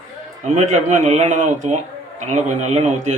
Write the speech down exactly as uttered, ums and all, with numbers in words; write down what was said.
நம்ம வீட்டில் எப்பவுமே நல்லெண்ணெய் தான் ஊற்றுவோம். அதனால் கொஞ்சம் நல்லெண்ணெய் ஊற்றி.